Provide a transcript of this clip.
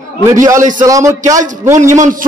نبی علیہ السلامو کیازِ ووٚن یِمن؟